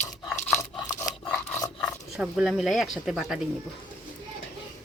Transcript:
সবগুলা মিলাই একসাথে বাটা দিয়ে নিব।